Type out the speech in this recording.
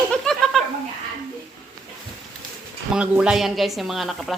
Mga gulay yan guys, yung mga nakaplastic.